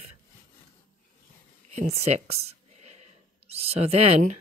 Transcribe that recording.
And 6. So then